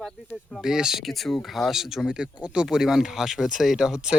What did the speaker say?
বেশ কিছু ঘাস জমিতে কত পরিমাণ ঘাস হয়েছে। এটা হচ্ছে।